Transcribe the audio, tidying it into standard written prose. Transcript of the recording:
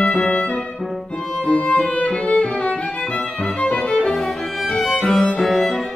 (no speech)